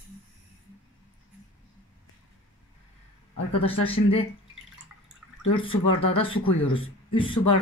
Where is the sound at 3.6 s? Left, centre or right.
Centre.